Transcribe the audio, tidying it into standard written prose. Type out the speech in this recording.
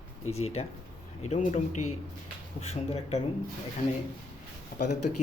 এই যে এটাও মোটামুটি খুব সুন্দর একটা রুম। এখানে আপাতত।